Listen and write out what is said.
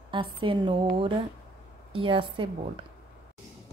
A cenoura e a cebola.